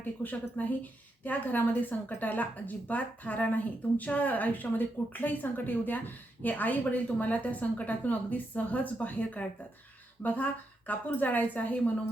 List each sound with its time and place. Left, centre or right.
0.0 s speech: left